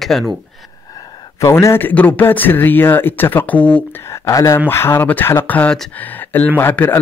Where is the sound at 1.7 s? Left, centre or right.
Left.